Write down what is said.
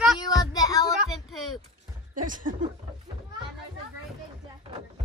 View of the elephant poop. And there's a great big deck over here.